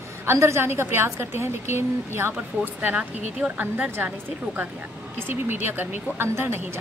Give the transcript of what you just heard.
अंदर जाने का प्रयास करते हैं, लेकिन यहाँ पर फोर्स तैनात की गई थी और अंदर जाने से रोका गया। किसी भी मीडिया कर्मी को अंदर नहीं जाने।